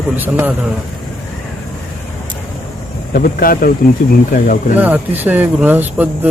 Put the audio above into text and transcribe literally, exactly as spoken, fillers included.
पोलिसांना आढळला. त्याबाबत काय आता तुमची भूमिका आहे गावकऱ्यांना? नाही, अतिशय घृणास्पद.